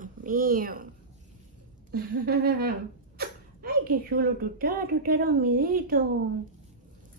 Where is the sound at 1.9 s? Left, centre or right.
Right.